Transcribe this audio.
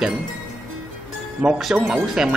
Chỉnh. Một số mẫu xe máy.